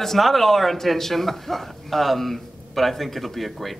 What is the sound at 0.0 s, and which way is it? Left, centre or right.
Speech, centre.